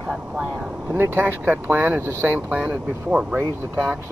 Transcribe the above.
Cut plan? The new tax cut plan is the same plan as before. Raise the taxes.